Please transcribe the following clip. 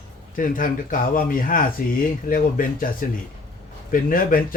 ซึ่งท่านก็กล่าวว่ามี5สีเรียกว่าเบญจสิริ เป็นเนื้อเบญจ